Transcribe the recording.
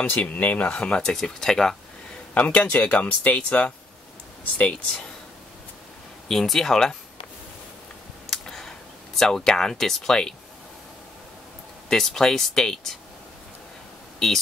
今次唔 name 啦，咁啊直接 tick 啦。咁跟住就撳 state 啦，state，然之後咧就揀 display，display state。